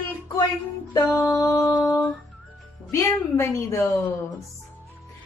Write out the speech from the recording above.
Cuento. Bienvenidos.